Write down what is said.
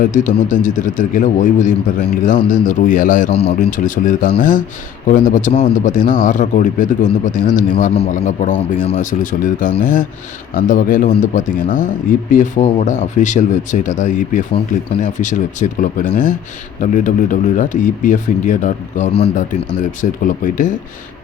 95 திட்டத்திற்கு கீழே ஓய்வூதியம் பெறுறவங்களுக்கு தான் வந்து இந்த ரூ. 7000 அப்படின்னு சொல்லியிருக்காங்க. குறைந்தபட்சமாக வந்து பார்த்திங்கன்னா 6.5 கோடி பேருக்கு வந்து பார்த்திங்கன்னா இந்த நிவாரணம் வழங்கப்படும் அப்படிங்கிற மாதிரி சொல்லியிருக்காங்க. அந்த வகையில் வந்து பார்த்திங்கன்னா இபிஎஃப்ஓவோட அஃபிஷியல் வெப்சைட், அதாவது இபிஎஃப்ஓன்னு கிளிக் பண்ணி அஃபிஷியல் வெப்சைட்குள்ளே போயிடுங்க. www.epfindia.government.in அந்த வெப்சைட்குள்ளே போயிட்டு.